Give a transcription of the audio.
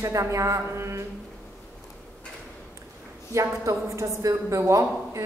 Uświadamia, jak to wówczas było.